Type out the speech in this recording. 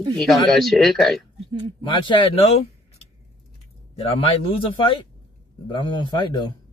You gonna go to crazy. My chat know that I might lose a fight, but I'm gonna fight though.